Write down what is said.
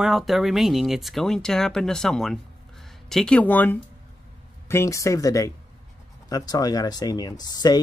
Out there remaining. It's going to happen to someone. Ticket one, pink, save the date. That's all I gotta say, man. Save.